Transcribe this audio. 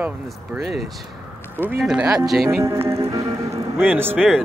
On this bridge. Where we even at, Jamie? We in the spirit.